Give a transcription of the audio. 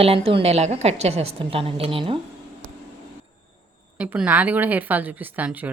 Length ఉండేలాగా cut చేసేస్తుంటానండి నేను. ఇప్పుడు నాది కూడా హెయిర్ ఫాల్ చూపిస్తాను చూడండి.